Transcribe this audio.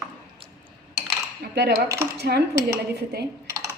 आपला रवा खूप छान फुललेला दिसत आहे.